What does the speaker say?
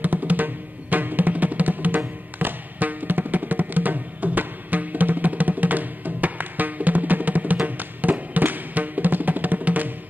(no speech)